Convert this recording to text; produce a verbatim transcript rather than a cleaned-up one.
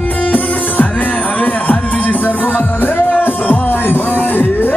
Hadi hadi her bici sergomaları. Vay vay.